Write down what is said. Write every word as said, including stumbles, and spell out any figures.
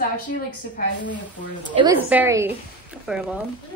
Actually, like, surprisingly affordable. It was very affordable.